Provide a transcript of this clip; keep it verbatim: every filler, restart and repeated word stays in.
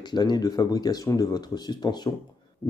L'année de fabrication de votre suspension.